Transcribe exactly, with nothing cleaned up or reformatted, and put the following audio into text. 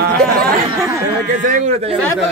Pero que seguro te había gustado.